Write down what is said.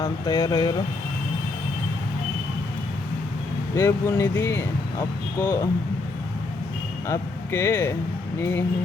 తయారయ్యారు. బేబునిధి ఆప్కే.